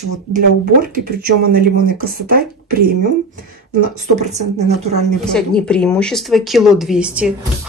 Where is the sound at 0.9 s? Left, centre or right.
Right.